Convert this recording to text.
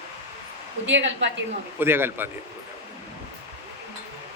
പുതിയ കൽപ്പാത്തി എന്ന് പറയും. പുതിയ കൽപ്പാത്തി.